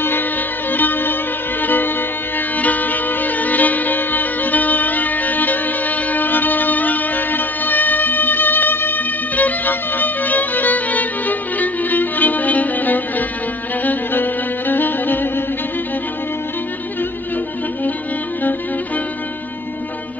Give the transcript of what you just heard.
(no speech)